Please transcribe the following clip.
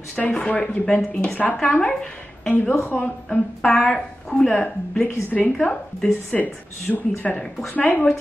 Stel je voor, je bent in je slaapkamer en je wil gewoon een paar coole blikjes drinken. This is it. Zoek niet verder. Volgens mij wordt